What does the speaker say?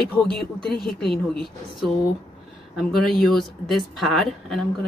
होगी उतनी ही clean होगी। So I'm gonna use this pad and I'm gonna